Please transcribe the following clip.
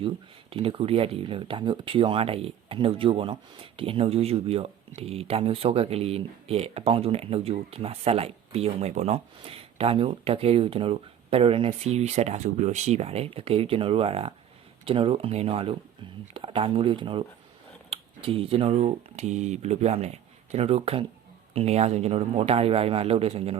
ယူဒီနှစ်ခုတည်းကဒီဒါမျိုးအဖြူရောင်ကတိုက်အနှုတ်ကြိုးပေါ့နော်။ဒီအနှုတ်ကြိုးယူပြီးတော့ဒီဒါမျိုး socket ကလေးရဲ့အပေါင်းကြိုးနဲ့အနှုတ်ကြိုးဒီမှာဆက်လိုက်ပြီးအောင်ပဲပေါ့နော်။ဒါမျိုးဓာတ်ခဲတွေကိုကျွန်တော်တို့ parallel နဲ့ series ဆက်တာဆိုပြီးတော့ရှိပါတယ်အကယ်၍ကျွန်တော်တို့ကကျွန်တော်တို့အငယ်တော့လို့ဒါမျိုးလေးကိုကျွန်တော်တို့ဒီဘယ်လိုပြောရမလဲကျွန်တော်တို့ခန့်ငယ်ရဆိုရင်ကျွန်တော်တို့မော်တာတွေဘာတွေမှာလုပ်တယ်ဆိုရင်ကျွန်တော်